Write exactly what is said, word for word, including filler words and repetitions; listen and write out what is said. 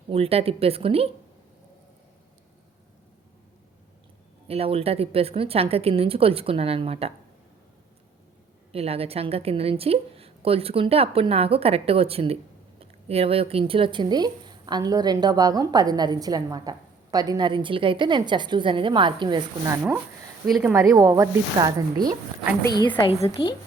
ఉల్టా తిప్పేసుకుని ఇలా ఉల్టా తిప్పేసుకుని చంక కింద నుంచి కొలుచుకున్నాను అనమాట. ఇలాగ చంక కింద నుంచి కొలుచుకుంటే అప్పుడు నాకు కరెక్ట్గా వచ్చింది. ఇరవై ఒక ఇంచులు వచ్చింది. అందులో రెండో భాగం పదిన్నర ఇంచులు అనమాట. పదిన్నర ఇంచులకి అయితే నేను చెస్ట్ లూజ్ అనేది మార్కింగ్ వేసుకున్నాను. వీళ్ళకి మరీ ఓవర్ డీప్ కాదండి, అంటే ఈ సైజుకి.